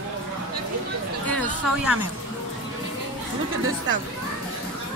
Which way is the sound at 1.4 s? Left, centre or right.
Centre.